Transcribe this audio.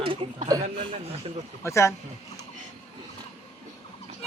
আচ্ছা।